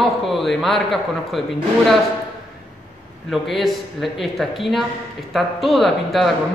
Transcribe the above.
Conozco de marcas, conozco de pinturas. Lo que es esta esquina está toda pintada con